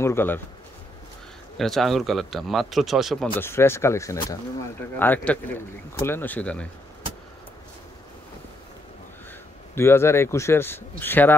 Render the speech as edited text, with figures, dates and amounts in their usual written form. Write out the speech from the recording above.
আঙুর কালার, এটা হচ্ছে আঙুর কালারটা, মাত্র 650, ফ্রেশ কালেকশন এটা। আরেকটা খোলেন, অসুবিধা নেই। 2021-এর সেরা।